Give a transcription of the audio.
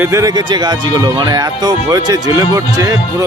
বেঁধে রেখেছে গাছগুলো, মানে এত হয়েছে ঝুলে পড়ছে পুরো।